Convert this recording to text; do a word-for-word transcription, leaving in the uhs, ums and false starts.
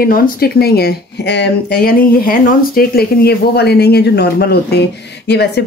ये non stick नहीं है, यानी ये है नॉन स्टिक, लेकिन ये वो वाले नहीं है जो नॉर्मल होते हैं। ये वैसे।